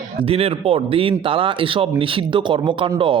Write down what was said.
দিনের পর দিন তারা এসব নিষিদ্ধ কর্মকাণ্ড।